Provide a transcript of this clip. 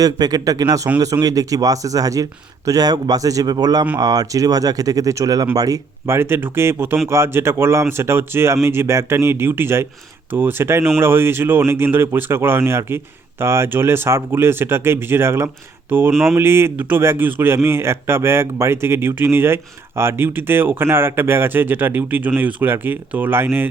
প্যাকেটটা কেনার সঙ্গে সঙ্গেই দেখছি বাস এসে হাজির। তো যাই হোক, বাসে চেপে পড়লাম আর চিড়ে ভাজা খেতে খেতে চলে এলাম বাড়ি। বাড়িতে ঢুকে প্রথম কাজ যেটা করলাম সেটা হচ্ছে আমি যে ব্যাগটা নিয়ে ডিউটি যাই, তো সেটাই নোংরা হয়ে গেছিলো, অনেক দিন ধরে পরিষ্কার করা হয়নি আর কি। তা জলে সার্ফ গুলে সেটাকেই ভিজিয়ে রাখলাম। তো নর্মালি দুটো ব্যাগ ইউজ করি আমি, একটা ব্যাগ বাড়ি থেকে ডিউটি নিয়ে যাই, আর ডিউটিতে ওখানে আর একটা ব্যাগ আছে যেটা ডিউটির জন্য ইউজ করি আর কি। তো লাইনে।